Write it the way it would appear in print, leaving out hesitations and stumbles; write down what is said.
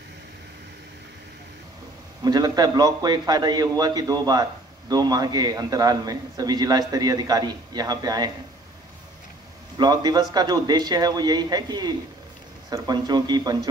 मुझे लगता है ब्लॉक को एक फ़ायदा ये हुआ कि दो बार 2 माह के अंतराल में सभी जिला स्तरीय अधिकारी यहाँ पे आए हैं। ब्लॉक दिवस का जो उद्देश्य है वो यही है कि सरपंचों की, पंचों।